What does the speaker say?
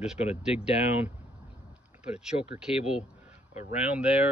Just going to dig down, put a choker cable around there.